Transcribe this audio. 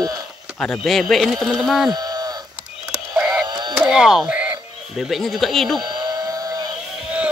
Ada bebek ini teman-teman. Wow, bebeknya juga hidup.